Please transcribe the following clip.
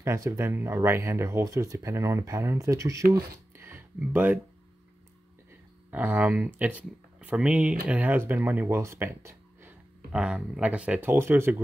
Expensive than a right-handed holsters depending on the patterns that you choose, but it's, for me, it has been money well spent. Like I said, Tolster is a